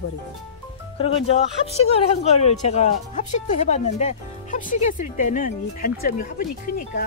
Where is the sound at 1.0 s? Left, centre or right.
Left.